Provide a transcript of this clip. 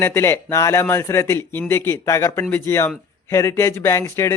ഇനത്തിലെ നാലാം മത്സരത്തിൽ ഇന്ത്യക്ക് തകർപ്പൻ വിജയം. Heritage bank.